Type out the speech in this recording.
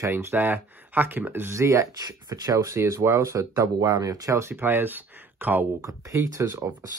Change there. Hakim Ziyech for Chelsea as well, so double whammy of Chelsea players. Kyle Walker-Peters of